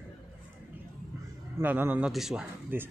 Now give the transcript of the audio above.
No, no, no, not this one. This.